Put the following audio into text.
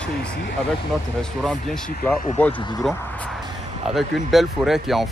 Ici, avec notre restaurant bien chic là, au bord du goudron, avec une belle forêt qui est en